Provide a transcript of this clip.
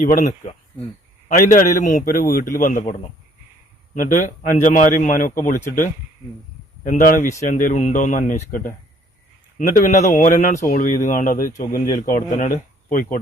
ഇവിടെ നിൽക്കുക. അതിന്റെ ഇടയിൽ മൂപ്പര് വീട്ടിൽ ബന്ധപ്പെടണം. എന്നിട്ട് അഞ്ചന്മാരും ഉമ്മാനും ഒക്കെ വിളിച്ചിട്ട് എന്താണ് വിഷയം, എന്തെങ്കിലും ഉണ്ടോ എന്ന് അന്വേഷിക്കട്ടെ. എന്നിട്ട് പിന്നെ അത് ഓലെന്നാണ് സോൾവ് ചെയ്ത് കാണ്ട് അത് ചൊഗൻ ജയിൽക്ക് അവിടെ തന്നെ പോയിക്കോട്ടെ.